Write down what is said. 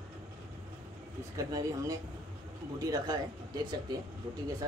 Skirt में भी हमने बूटी रखा है, आप देख सकते हैं बूटी के साथ।